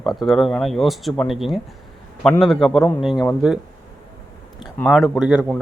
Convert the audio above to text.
10 தடவை வேணால் யோசித்து பண்ணிக்கிங்க. பண்ணதுக்கப்புறம் நீங்கள் வந்து மாடு பிடிக்கிறதுக்கு.